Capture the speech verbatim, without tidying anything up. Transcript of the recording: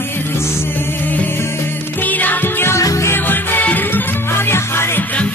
Mira que habrá que volver a viajar en tranvía.